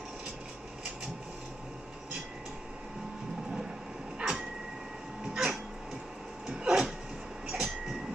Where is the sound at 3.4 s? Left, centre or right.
Centre.